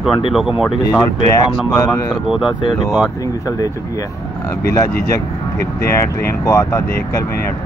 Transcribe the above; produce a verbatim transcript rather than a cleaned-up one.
Twenty locomotive के साथ platform number one Sargodha से डिपार्चरिंग विसल दे चुकी है। बिला झिझक फिरते हैं, ट्रेन को आता देखकर भी नहीं।